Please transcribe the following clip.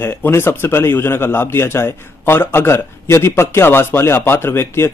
है, उन्हें सबसे पहले योजना का लाभ दिया जाए और अगर यदि पक्के आवास वाले अपात्र व्यक्ति या।